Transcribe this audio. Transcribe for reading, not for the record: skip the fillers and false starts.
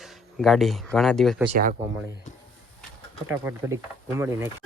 ગાડી ઘણા દિવસ પછી હાંકવા મળી. ફટાફટ ગાડી ઘુમાડી નાખી.